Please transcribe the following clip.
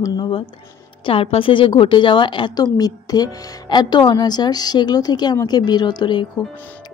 ধন্যবাদ। চারপাশে যে ঘটে যাওয়া এত মিথ্যে, এত অনাচার, সেগুলো থেকে আমাকে বিরত রেখো।